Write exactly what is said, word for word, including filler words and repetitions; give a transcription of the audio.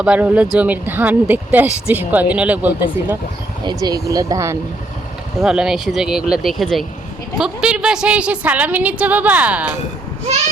আবার হলো জমির ধান দেখতে আসছি, কদিন হলে বলতেছিল এই যে এগুলো ধান, তো ভাবলাম এই সুযোগে এগুলো দেখে যাই। ফুপ্পির বাসায় এসে সালামি নিচ্ছ বাবা?